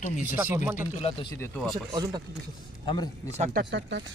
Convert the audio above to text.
मी जशी भेटेन तुला तशी देतो वापस. अजून टाक. थांब रे, मी टाक टाक टाक टाक.